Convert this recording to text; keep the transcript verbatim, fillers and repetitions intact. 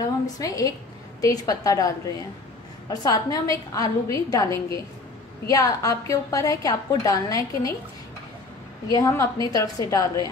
अब हम इसमें एक तेज पत्ता डाल रहे हैं और साथ में हम एक आलू भी डालेंगे। यह आपके ऊपर है कि आपको डालना है कि नहीं, ये हम अपनी तरफ से डाल रहे हैं।